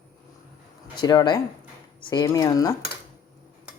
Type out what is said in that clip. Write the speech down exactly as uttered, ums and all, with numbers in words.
ഇച്ചിരിയോടെ സേമിയ ഒന്ന്.